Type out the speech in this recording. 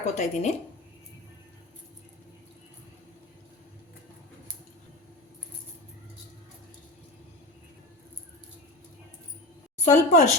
ಹಾಕೋತಾ ಇದ್ದೀನಿ. ಸ್ವಲ್ಪ.